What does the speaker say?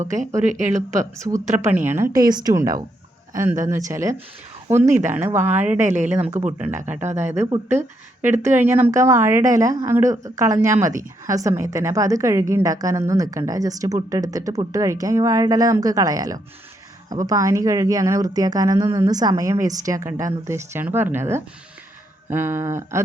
ഒക്കെ ഒരു എളുപ്പം സൂത്രപ്പണിയാണ്, ടേസ്റ്റും ഉണ്ടാവും. എന്താണെന്ന് വെച്ചാൽ ഒന്ന് ഇതാണ്, വാഴയുടെ ഇലയിൽ നമുക്ക് പുട്ടുണ്ടാക്കാം കേട്ടോ. അതായത് പുട്ട് എടുത്തു കഴിഞ്ഞാൽ നമുക്ക് ആ വാഴയുടെ ഇല അങ്ങോട്ട് കളഞ്ഞാൽ മതി ആ സമയത്ത് തന്നെ. അപ്പോൾ അത് കഴുകി ഉണ്ടാക്കാനൊന്നും നിൽക്കണ്ട, ജസ്റ്റ് പുട്ടെടുത്തിട്ട് പുട്ട് കഴിക്കാം. ഈ വാഴയുടെ ഇല നമുക്ക് കളയാമല്ലോ. അപ്പോൾ പാനി കഴുകി അങ്ങനെ വൃത്തിയാക്കാനൊന്നും നിന്ന് സമയം വേസ്റ്റ് ആക്കണ്ട എന്ന് ഉദ്ദേശിച്ചാണ് പറഞ്ഞത്.